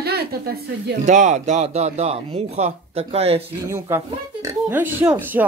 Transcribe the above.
Это все дело. Да. Муха такая свинюка. Ну все, все.